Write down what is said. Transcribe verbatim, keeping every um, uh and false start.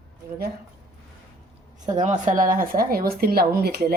हे बघा, सगळा मसाला असा व्यवस्थित लावून घेतलेला आहे.